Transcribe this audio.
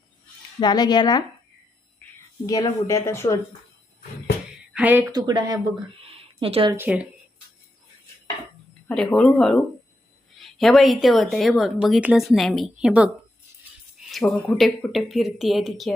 झालं, गेला गेला कुठे आता शोध. हा एक तुकडा आहे बघ, याच्यावर खेळ. अरे हळूहळू. हे बघ, इथे होतं, हे बघ, बघितलंच नाही मी. हे बघ, बघ कुठे कुठे फिरतीये ती खेळ.